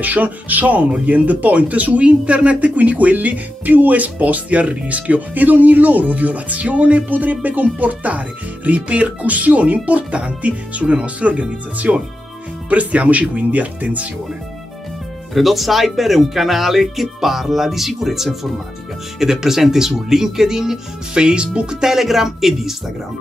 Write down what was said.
Sono gli endpoint su internet, quindi quelli più esposti al rischio, ed ogni loro violazione potrebbe comportare ripercussioni importanti sulle nostre organizzazioni. Prestiamoci quindi attenzione. Red Hot Cyber è un canale che parla di sicurezza informatica ed è presente su LinkedIn, Facebook, Telegram ed Instagram.